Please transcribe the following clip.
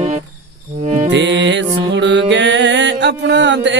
देश मुड़ गए अपना।